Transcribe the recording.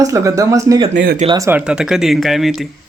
असलो का दमच निघत नाही तिला, असं वाटतं आता कधी येईन काय माहिती.